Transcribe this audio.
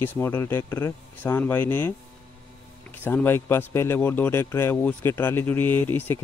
Model tractor किसान भाई के पास पहले वो दो ट्रैक्टर है, वो उसके ट्राली जुड़ी है। इससे।